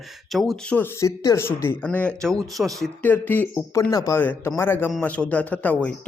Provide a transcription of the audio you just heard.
1470 સુધી અને 1470થી ઉપરના ભાવે તમારા ગામમાં સોદા થતા હોય.